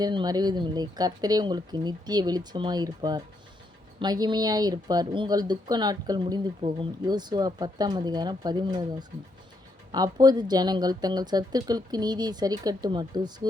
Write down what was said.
மறைவதுமில்லை. கர்த்தரே உங்களுக்கு நித்திய வெளிச்சமாயிருப்பார், மகிமையாயிருப்பார். உங்கள் துக்க நாட்கள் முடிந்து போகும். யோசுவா 10ஆம் அதிகாரம் 13வது வசனம். அப்போது ஜனங்கள் தங்கள் சத்துருக்களுக்கு நீதியை சரிக்கட்டும் மட்டும்.